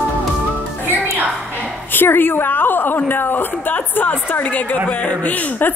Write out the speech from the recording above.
Hear me out, okay? Hear you out? Oh no, that's not starting a good way. That's